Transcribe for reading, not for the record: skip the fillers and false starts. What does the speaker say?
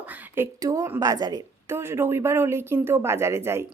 একটু বাজারে। তো রবিবার হলেই কিন্তু বাজারে যাই।